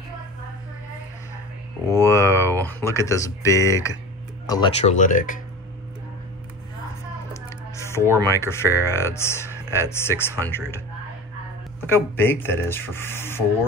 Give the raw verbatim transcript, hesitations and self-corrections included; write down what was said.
Whoa, look at this big electrolytic. Four microfarads at six hundred. Look how big that is for four.